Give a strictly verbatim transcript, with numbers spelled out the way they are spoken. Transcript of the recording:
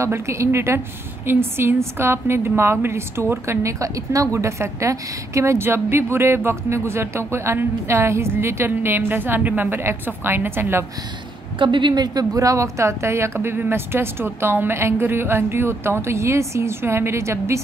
बल्कि in return in scenes का अपने दिमाग में रिस्टोर करने का इतना गुड इफेक्ट है कि मैं जब भी बुरे वक्त में गुजरता हूँ, कोई un his little nameless unremembered acts of kindness and love, कभी भी मेरे पे बुरा वक्त आता है या कभी भी मैं स्ट्रेस्ड होता हूँ, मैं एंग्री एंग्री होता हूँ, तो ये सीन्स जो है मेरे जब भी।